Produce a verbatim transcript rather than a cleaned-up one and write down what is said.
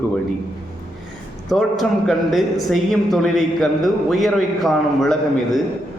வழி. தோற்றம் கண்டு செய்யும் தொழிலைக் கண்டு உயர்வை காணும் உலகம் இது.